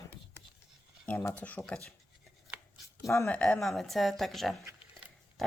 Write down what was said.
Nie ma co szukać. Mamy E, mamy C, także.